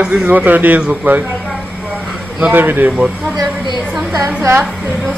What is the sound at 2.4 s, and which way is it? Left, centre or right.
Speech, right.